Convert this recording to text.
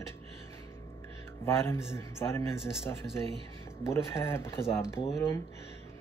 Vitamins and stuff as they would have had because I boiled them.